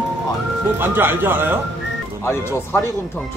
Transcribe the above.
뭐 뭔지 알지 않아요? 아니, 저 사리곰탕.